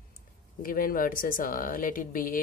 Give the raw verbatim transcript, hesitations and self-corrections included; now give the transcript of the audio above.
Given vertices are, let it be.